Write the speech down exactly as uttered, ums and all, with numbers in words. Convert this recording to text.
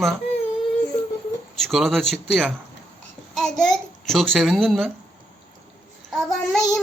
Çikolata çıktı ya. Evet. Çok sevindin mi? Babama.